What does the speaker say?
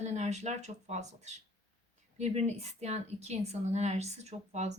Enerjiler çok fazladır. Birbirini isteyen iki insanın enerjisi çok fazla.